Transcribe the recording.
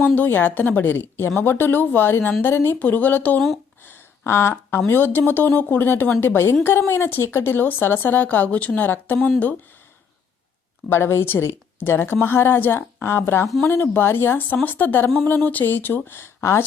మందు యాతనబడిరి. యమభటులు వారినందరినీ పురుగులతోనూ ఆ అమయోద్యముతోనూ కూడినటువంటి భయంకరమైన చీకటిలో సలసలా కాగుచున్న రక్తమందు బడవైచిరి. జనక మహారాజా, ఆ బ్రాహ్మణుని భార్య సమస్త ధర్మములను చేయుచు.